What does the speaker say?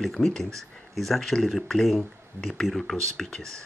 Meetings is actually replaying DP Ruto's speeches.